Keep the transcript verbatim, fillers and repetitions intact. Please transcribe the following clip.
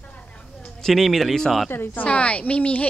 ที่นี่มีแต่รีสอร์ท ใช่ ไม่มีให้